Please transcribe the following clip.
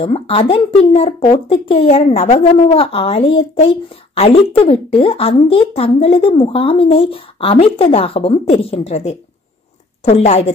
அதன் பின்னர் போர்த்துகேயர் நவகமுவ ஆலயத்தை அழித்துவிட்டு அங்கே தங்களது முகாமினை அமைத்ததாகவும் தெரிகின்றது. தொல்லாய்வு.